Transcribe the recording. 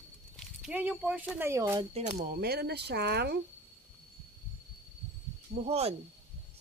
Yun yung portion na yon, tingnan mo, meron na siyang muhon.